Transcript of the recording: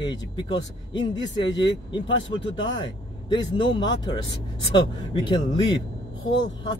Age, because in this age, impossible to die. There is no matters. So we can live wholeheartedly.